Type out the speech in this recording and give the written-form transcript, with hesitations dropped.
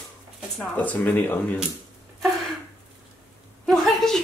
It's not. That's a mini onion. Why did you